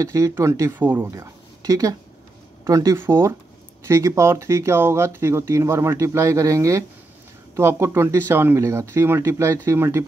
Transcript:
3 24 हो गया, ठीक है। 24, 3 की पावर 3 क्या होगा, 3 को 3 बार मल्टीप्लाई करेंगे तो आपको 27 मिलेगा। 3 मल्टीप्लाई 3 मल्टीप्लाई।